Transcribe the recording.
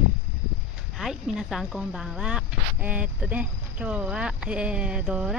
はい、皆さんこんばんは。今日は、ドラ